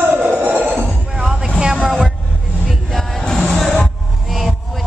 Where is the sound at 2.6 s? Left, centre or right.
Centre.